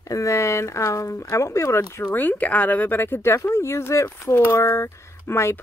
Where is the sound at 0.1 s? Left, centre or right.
Left.